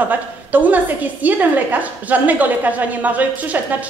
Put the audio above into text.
To u nas jak jest jeden lekarz, żadnego lekarza nie ma, że przyszedł na